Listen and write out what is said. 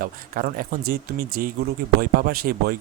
কারণ এখন যে তুমি যেইগুলোকে ভয় পাবা সেই ভয়।